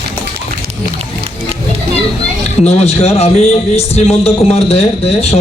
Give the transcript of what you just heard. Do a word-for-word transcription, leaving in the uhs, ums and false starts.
নমস্কার, আমি শ্রীমন্ত কুমার দে।